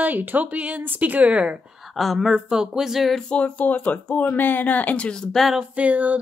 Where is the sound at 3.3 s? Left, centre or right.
Centre.